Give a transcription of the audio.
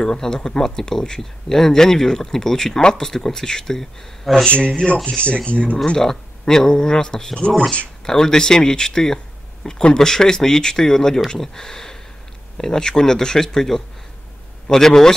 Надо хоть мат не получить. Я не вижу, как не получить мат после конь c4. А еще и вилки всякие идут. Ну да. Не, ну ужасно все. Жуть. Король d7, e4. Конь b6, но e4 надежнее. Иначе конь на d6 пойдет. Ладья b8.